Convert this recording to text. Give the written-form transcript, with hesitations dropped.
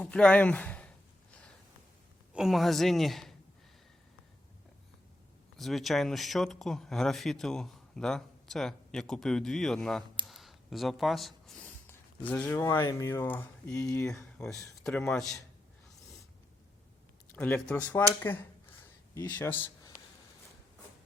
Купляємо у магазині звичайну щотку графітову. Да? Це я купив дві, одна в запас. Заживаємо її ось в тримач електросварки. І зараз.